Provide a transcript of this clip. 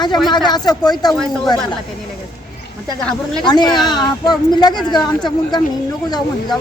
माझ्या मागे असं कोयता उभारला. त्यांनी लगेच मग त्या घाबरून लगेच आणि मी लगेच आमचा मुलगा म्हणे नको जाऊ म्हणे, जाऊ.